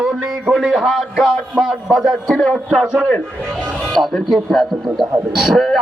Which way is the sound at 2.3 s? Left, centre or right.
Centre.